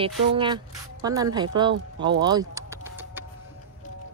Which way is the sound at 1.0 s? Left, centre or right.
Centre.